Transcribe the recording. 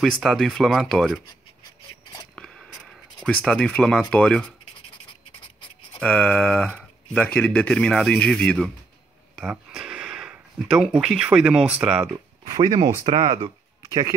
O estado inflamatório. O estado inflamatório daquele determinado indivíduo. Tá? Então, o que que foi demonstrado? Foi demonstrado que aquele